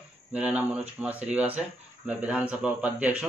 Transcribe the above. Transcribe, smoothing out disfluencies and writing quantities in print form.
मेरा नाम मनोज कुमार श्रीवास है, मैं विधानसभा उपाध्यक्ष हूँ।